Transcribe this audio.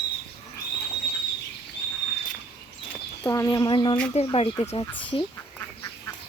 তো আমি আমার ননদের বাড়িতে যাচ্ছি।